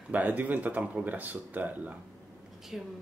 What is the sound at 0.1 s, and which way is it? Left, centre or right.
Speech, right.